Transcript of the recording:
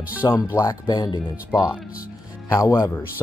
Some black banding and spots. However,